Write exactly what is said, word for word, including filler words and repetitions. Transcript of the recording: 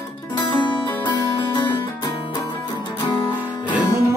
In the